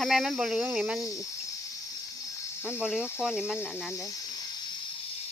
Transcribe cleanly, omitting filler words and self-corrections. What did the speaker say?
ถ้าแม่นมันบ่เหลืองนี่ มันบ่เหลืองคนนี่มันอันนั้นเด้